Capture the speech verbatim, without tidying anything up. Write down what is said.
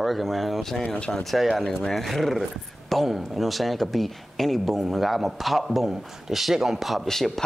Working, man. You know what I'm saying? I'm trying to tell y'all nigga, man. Boom. You know what I'm saying? It could be any boom. Nigga, I'm a pop boom. The shit gonna pop. The shit pop.